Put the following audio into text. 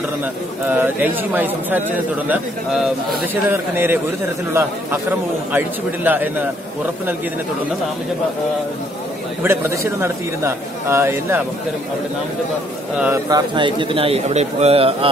തുടർന്ന് ഐജിയുമായി സംസാരിച്ചതിനെ തുടർന്ന് പ്രതിഷേധകർക്ക് നേരെ ഒരു തരത്തിലുള്ള അക്രമവും അഴിച്ചുവിടില്ല എന്ന് ഉറപ്പു നൽകിയതിനെ തുടർന്ന് നാമജപ ഇവിടെ പ്രതിഷേധം നടത്തിയിരുന്ന എല്ലാ ഭക്തരും അവിടെ നാമജപ പ്രാർത്ഥനാ യജ്ഞത്തിനായി അവിടെ.